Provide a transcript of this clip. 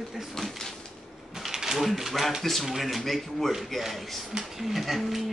This one. We're gonna wrap this and we're gonna make it work, guys. Okay.